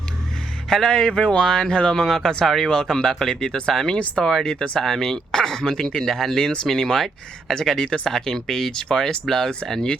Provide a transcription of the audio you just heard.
Hello everyone! Hello mga kasari! Welcome back ulit dito sa aming store, dito sa aming munting tindahan, Lynn's Mini Mart, at saka dito sa aking page, Forest Vlogs and YouTube.